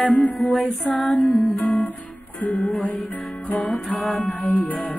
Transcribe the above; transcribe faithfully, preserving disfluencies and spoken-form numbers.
มควยสั้น ควยขอทานให้แย้ม